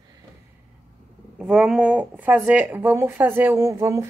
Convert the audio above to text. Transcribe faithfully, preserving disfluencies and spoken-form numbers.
Vamos fazer, vamos fazer um, vamos.